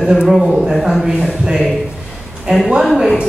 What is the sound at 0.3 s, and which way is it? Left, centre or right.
Speech, centre.